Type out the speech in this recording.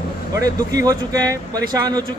बड़े दुखी हो चुके हैं, परेशान हो चुके।